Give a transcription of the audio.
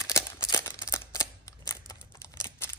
(no speech)